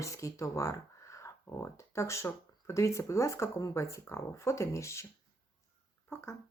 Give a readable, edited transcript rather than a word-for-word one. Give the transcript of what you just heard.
Польський товар. От. Так що подивіться, будь ласка, кому буде цікаво. Фото нижче. Пока.